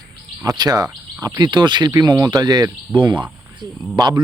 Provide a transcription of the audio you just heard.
আচ্ছা, আপনি তো শিল্পী মমতাজের বৌমা। বাবলু।